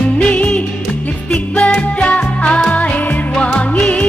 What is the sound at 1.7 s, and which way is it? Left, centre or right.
Music, left.